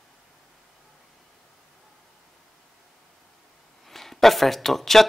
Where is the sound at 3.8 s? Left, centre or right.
Centre.